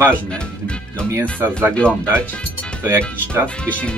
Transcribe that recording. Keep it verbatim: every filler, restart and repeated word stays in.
Ważne, by do mięsa zaglądać co jakiś czas, by się